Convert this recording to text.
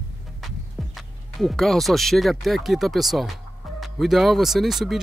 O carro só chega até aqui, tá, pessoal? O ideal é você nem subir.